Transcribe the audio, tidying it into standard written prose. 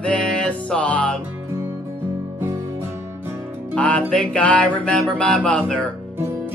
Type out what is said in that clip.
This song. I think I remember my mother.